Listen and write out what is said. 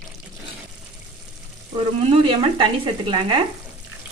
ஒரு 300 ml தண்ணி சேர்த்துக்கலாங்க.